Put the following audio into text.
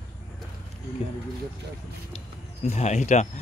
না, এটা।